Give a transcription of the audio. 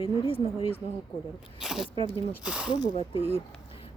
Ну, різного різного кольору. Насправді можете спробувати і.